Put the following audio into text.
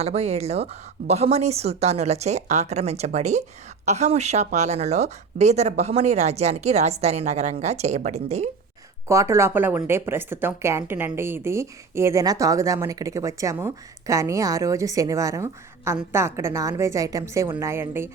47లో బహమనీ సుల్తానులచే ఆక్రమించబడి అహ్మద్ షా పాలనలో బీదర్ బహమనీ రాజ్యానికి రాజధాని నగరంగా చేయబడింది. కోట లోపల ఉండే ప్రస్తుతం క్యాంటీన్ అండి ఇది. ఏదైనా తాగుదామని ఇక్కడికి వచ్చాము. కానీ ఆ రోజు శనివారం అంతా అక్కడ నాన్ వెజ్ ఐటమ్సే ఉన్నాయండి.